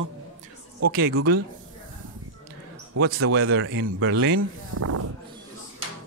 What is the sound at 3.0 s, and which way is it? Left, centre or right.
Speech, right.